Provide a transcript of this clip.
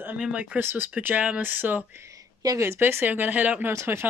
I'm in my Christmas pajamas, so yeah guys, basically I'm gonna head out now to my family.